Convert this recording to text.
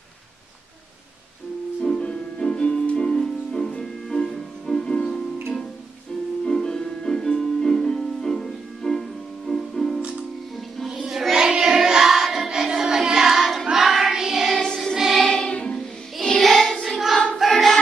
He's a regular lad, a bit of a gad, and Barney is his name. He lives in comfort.